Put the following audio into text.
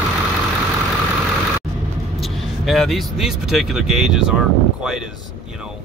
Yeah, these particular gauges aren't quite as, you know,